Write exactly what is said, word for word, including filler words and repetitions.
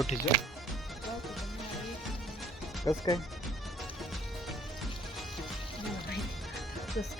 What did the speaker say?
ठीक आहे. कसं काय? मला माहिती कसं.